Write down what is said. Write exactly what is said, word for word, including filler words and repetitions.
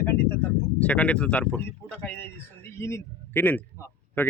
Second ఈత తరపు. Second ఈత తరపు. ఇది పూటకు ఐదు ఐదు ఇస్తుంది, ఈనింది. తినింది. ఓకే.